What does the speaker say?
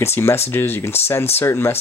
You can see messages, you can send certain messages.